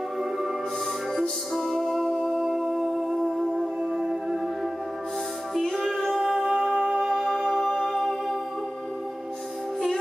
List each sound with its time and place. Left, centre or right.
1.5 s music: centre
5.5 s music: centre
6.0 s singing: centre
7.2 s music: centre